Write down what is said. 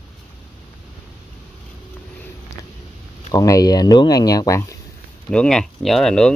Con này nướng ăn nha các bạn. Nướng nha, nhớ là nướng.